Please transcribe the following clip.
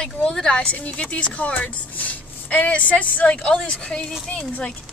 Like roll the dice and you get these cards, and it says like all these crazy things, like.